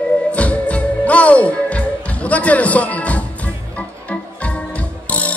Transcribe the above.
Now, I'm going to tell you something.